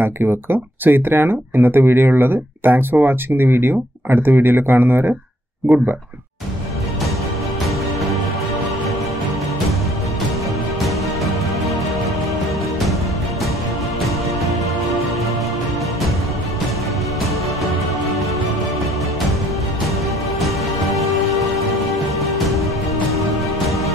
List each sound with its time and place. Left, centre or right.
0.0 s speech: right
20.3 s music: centre